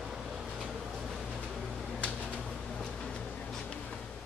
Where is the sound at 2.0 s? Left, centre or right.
Left.